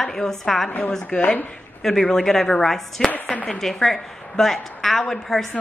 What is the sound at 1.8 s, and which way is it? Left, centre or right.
A woman's voice, centre.